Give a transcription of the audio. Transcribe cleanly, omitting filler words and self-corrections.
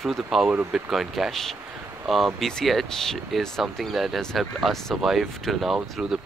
Through the power of Bitcoin Cash. BCH is something that has helped us survive till now through the